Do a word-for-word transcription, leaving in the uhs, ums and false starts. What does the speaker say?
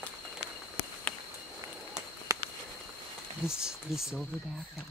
This, the silverback that